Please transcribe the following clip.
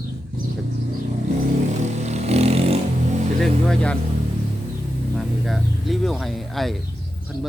สิเร่งอยู่อาจารย์ มานี่ก็รีวิวให้ไอ้เพิ่นเบิ่ง